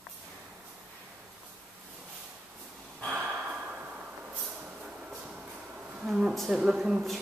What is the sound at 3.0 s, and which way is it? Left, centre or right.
Gasp, centre.